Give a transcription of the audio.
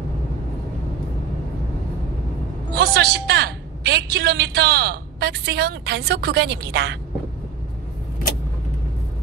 호솔 식당 100km. 박스형 단속 구간입니다.